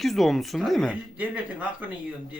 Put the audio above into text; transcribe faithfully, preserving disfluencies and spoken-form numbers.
Doğumlusun değil mi? Devletin hakkını yiyorum.